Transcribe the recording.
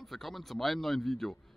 Willkommen zu meinem neuen Video.